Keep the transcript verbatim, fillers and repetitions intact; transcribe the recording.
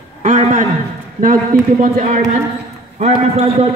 Arman. Nagtitimon si Arman. Arman from.